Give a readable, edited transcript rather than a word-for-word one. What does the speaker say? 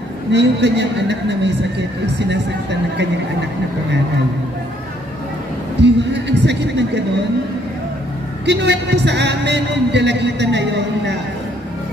Na yung kanyang anak na may sakit ay sinasaktan ng kanyang anak na panganay. Di ba? Ang sakit ng ganon. Kinuwento sa amin yung dalagita na yon na.